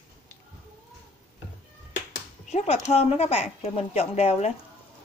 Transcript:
Rất là thơm đó các bạn. Rồi mình trộn đều lên.